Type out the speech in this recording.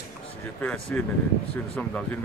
Si je peux ainsi, mais si nous sommes dans une